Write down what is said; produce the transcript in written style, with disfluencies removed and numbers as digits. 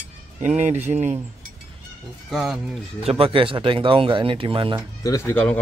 Ini di sini. Bukan, ini di sini. Coba guys, ada yang tahu nggak ini di mana? Tulis di kolom.